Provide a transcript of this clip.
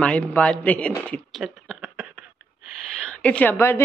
My birthday ti tlat a. It's your birthday.